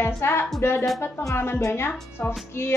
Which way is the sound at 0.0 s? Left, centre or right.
Left.